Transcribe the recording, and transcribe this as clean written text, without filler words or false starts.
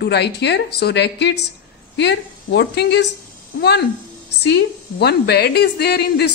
To write here. So rackets here, what thing is 1? See, one bed is there in this.